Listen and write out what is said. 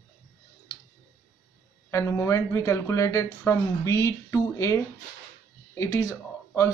And the moment we calculated from B to A, it is also